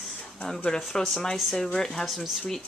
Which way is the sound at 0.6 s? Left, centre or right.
Centre.